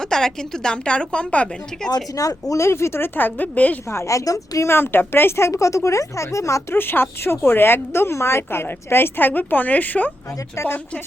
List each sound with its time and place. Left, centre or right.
0.0 s a woman's voice: centre
2.1 s speech: left
2.6 s speech: left
3.2 s a woman's voice: left
3.9 s speech: left
4.7 s speech: left
5.5 s speech: left
6.7 s speech: left